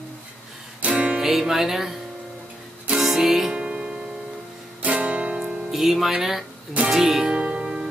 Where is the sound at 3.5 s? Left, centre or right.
Centre.